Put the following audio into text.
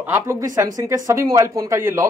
आप लोग भी सैमसंग के सभी मोबाइल फोन का ये लॉक।